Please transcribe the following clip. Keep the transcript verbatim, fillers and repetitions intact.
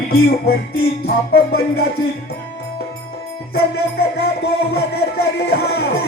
की वरती थाप बंडाची चले का तो वगैरे हा.